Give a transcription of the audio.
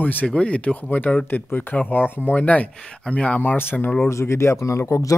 হৈছেগৈ। এইটো সময়ত আৰু টেট পৰীক্ষা হোৱাৰ সময় নাই। আমি আমাৰ চেনেলৰ যোগেদি আপোনালোকক।